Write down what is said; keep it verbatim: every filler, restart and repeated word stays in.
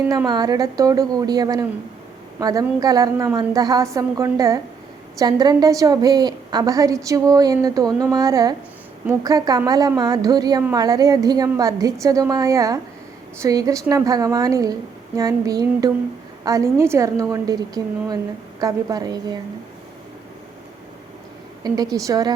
മാറിടത്തോടു കൂടിയവനും മദം കലർന്ന മന്ദഹാസം കൊണ്ട് ചന്ദ്രന്റെ ശോഭയെ അപഹരിച്ചുവോ എന്ന് തോന്നുമാറ് മുഖകമല മാധുര്യം വളരെയധികം വർദ്ധിച്ചതുമായ ശ്രീകൃഷ്ണ ഭഗവാനിൽ ഞാൻ വീണ്ടും അലിഞ്ഞു ചേർന്നുകൊണ്ടിരിക്കുന്നു എന്ന് കവി പറയുകയാണ്. എന്റെ കിശോര.